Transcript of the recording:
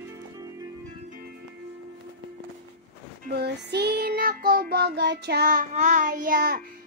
Bersinar kau bagai cahaya.